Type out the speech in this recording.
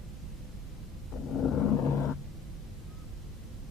(no speech)